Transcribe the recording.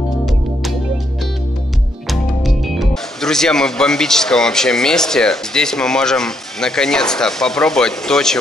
Друзья, мы в бомбическом вообще месте. Здесь мы можем наконец-то попробовать то, чего